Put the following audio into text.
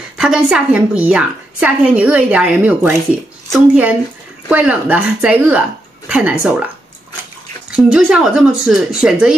它跟夏天不一样，夏天你饿一点也没有关系，冬天怪冷的，再饿太难受了。你就像我这么吃，选择一。